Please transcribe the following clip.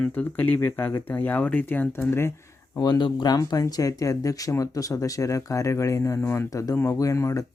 ಅಂಥದ್ದು ಕಲಿಬೇಕಾಗುತ್ತೆ. ಯಾವ ರೀತಿ ಅಂತಂದರೆ, ಒಂದು ಗ್ರಾಮ ಪಂಚಾಯತಿ ಅಧ್ಯಕ್ಷ ಮತ್ತು ಸದಸ್ಯರ ಕಾರ್ಯಗಳೇನು ಅನ್ನುವಂಥದ್ದು ಮಗು ಏನು ಮಾಡುತ್ತೆ.